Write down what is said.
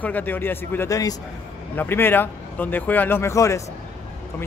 Mejor categoría de circuito de tenis, la primera, donde juegan los mejores.